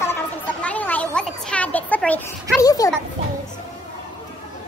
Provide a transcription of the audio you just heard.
Felt like I was gonna slip. I'm not even gonna lie, it was a tad bit slippery. How do you feel about the stage?